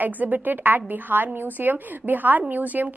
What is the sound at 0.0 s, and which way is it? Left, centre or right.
A woman's voice, right.